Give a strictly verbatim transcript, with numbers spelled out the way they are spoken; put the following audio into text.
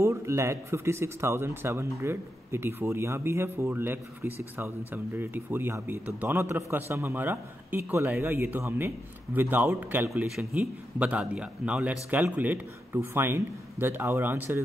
Four lakh fifty six thousand seven hundred eighty four यहाँ भी है, four lakh fifty six thousand seven hundred eighty four यहाँ भी है, तो दोनों तरफ का सम हमारा इक्वल आएगा। ये तो हमने विदाउट कैलकुलेशन ही बता दिया। Now let's calculate to find that our answer.